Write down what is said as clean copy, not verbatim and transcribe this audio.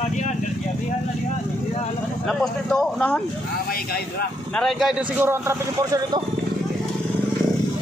Lapos dito, unahan. May guide ra. Naray guide siguro ang traffic enforcer dito.